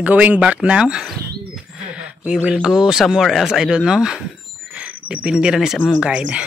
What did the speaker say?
Going back now. We will go somewhere else, I don't know. Depende rin sa among guide.